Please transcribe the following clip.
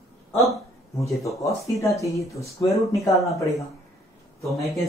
अब मुझे तो cos theta चाहिए तो स्क्वायर रूट निकालना पड़ेगा। तो मैं कह